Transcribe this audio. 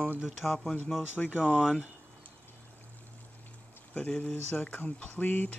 The top one's mostly gone, but it is a complete